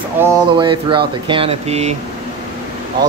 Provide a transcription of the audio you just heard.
All the way throughout the canopy, all